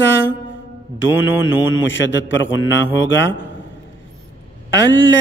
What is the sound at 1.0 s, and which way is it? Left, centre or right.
Mantra, left.